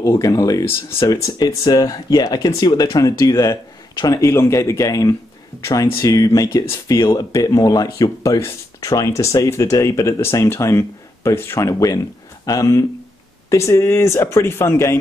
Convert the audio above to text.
All going to lose. So it's yeah, I can see what they're trying to do there, trying to elongate the game, trying to make it feel a bit more like you're both trying to save the day, but at the same time both trying to win. This is a pretty fun game.